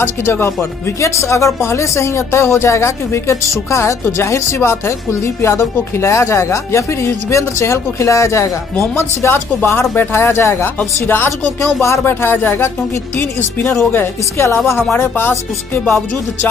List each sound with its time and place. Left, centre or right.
0.0 s speech: left